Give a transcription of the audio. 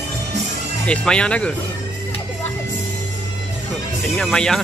Eh, semayang dah ke? Saya ingat mayang.